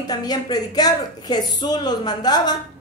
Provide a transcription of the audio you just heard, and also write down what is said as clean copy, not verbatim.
También predicar, Jesús los mandaba.